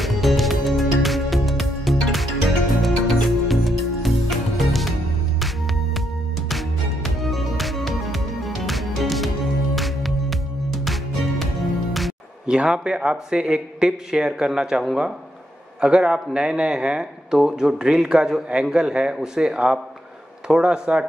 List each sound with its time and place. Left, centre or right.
0.0 s music: centre
7.2 s music: centre
12.4 s speech: centre